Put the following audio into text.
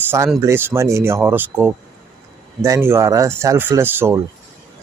Sun placement in your horoscope, then you are a selfless soul.